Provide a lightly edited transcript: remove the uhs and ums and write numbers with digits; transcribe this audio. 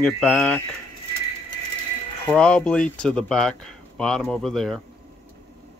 It back probably to the back bottom over there.